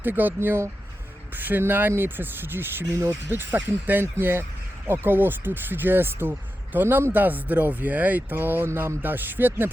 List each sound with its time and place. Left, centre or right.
0.0 s speech: right